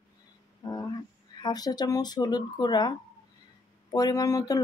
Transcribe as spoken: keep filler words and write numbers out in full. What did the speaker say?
Half চা চামচ হলুদ গুঁড়া, পরিমাণ মতো।